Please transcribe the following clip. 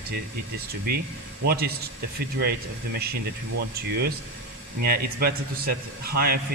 It is to be. What is the feed rate of the machine that we want to use? Yeah, it's better to set higher feed.